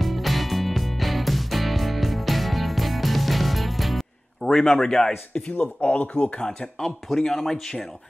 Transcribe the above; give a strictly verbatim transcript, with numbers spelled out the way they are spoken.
Remember guys, if you love all the cool content I'm putting out on my channel,